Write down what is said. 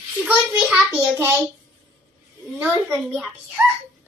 She's going to be happy, okay? No one's going to be happy.